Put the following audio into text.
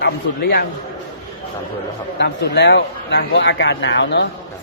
ต่ำสุดหรือยัง ต่ำสุดแล้วครับ ต่ำสุดแล้วนะเพราะอากาศหนาวเนาะ